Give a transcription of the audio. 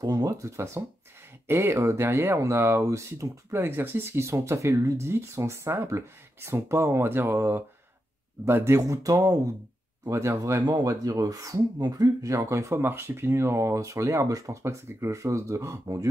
pour moi, de toute façon. Et derrière, on a aussi donc tout plein d'exercices qui sont tout à fait ludiques, qui sont simples, qui sont pas, on va dire, déroutants ou on va dire vraiment, on va dire fous non plus. J'ai encore une fois marché pieds nus sur l'herbe, je pense pas que c'est quelque chose de oh, mon Dieu.